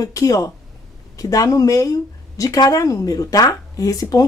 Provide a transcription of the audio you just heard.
Aqui, ó, que dá no meio de cada número, tá? Esse pontinho.